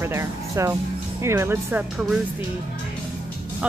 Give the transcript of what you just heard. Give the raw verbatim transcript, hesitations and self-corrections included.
There. So anyway, let's uh, peruse the, oh,